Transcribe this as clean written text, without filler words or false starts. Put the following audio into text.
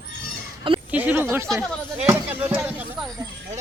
কি শুরু করছে?